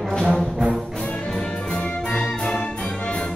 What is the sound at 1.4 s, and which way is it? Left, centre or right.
Music, centre.